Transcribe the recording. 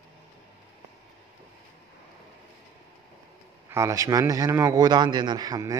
على شمالنا هنا موجود عندنا الحمام.